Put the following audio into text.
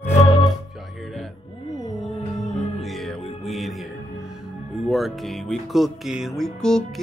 If y'all hear that, ooh, yeah, we in here. We working, we cooking, we cooking.